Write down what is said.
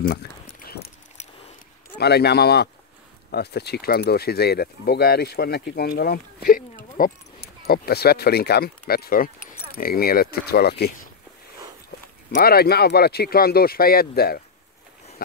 Maradj már, mama! Azt a csiklandós izédet. Bogár is van neki, gondolom. Hopp, hopp, ezt vedd föl inkább, vedd föl. Még mielőtt itt valaki. Maradj már avval a csiklandós fejeddel!